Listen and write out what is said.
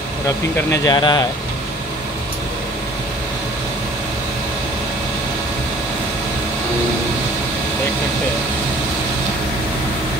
Roughing करने जा रहा है। देख सकते हैं।